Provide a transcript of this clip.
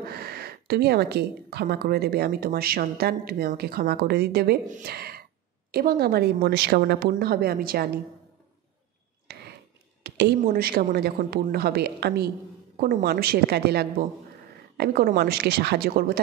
তুমি আমাকে ক্ষমা করে দেবে, আমি তোমার সন্তান, তুমি আমাকে ক্ষমা করে দেবে এবং আমার এই মনস্কামনা পূর্ণ হবে। আমি জানি এই মনস্কামনা যখন পূর্ণ হবে, আমি কোনো মানুষের কাজে লাগবো, আমি কোনো মানুষকে সাহায্য করবো।